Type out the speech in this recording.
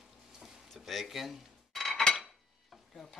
The bacon. Got a